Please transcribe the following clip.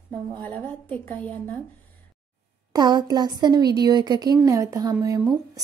මං ඔයාලවත් එක්කන් යන්නම්. තවත් ලස්සන වීඩියෝ එකකින් නැවත හමු වෙමු.